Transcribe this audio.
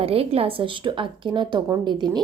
ಗ್ಲಾಸಷ್ಟು ಅಕ್ಕಿನ ತೊಗೊಂಡಿದ್ದೀನಿ.